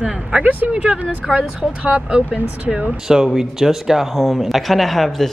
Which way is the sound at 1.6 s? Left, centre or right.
Right.